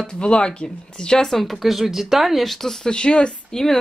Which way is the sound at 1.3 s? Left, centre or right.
Centre.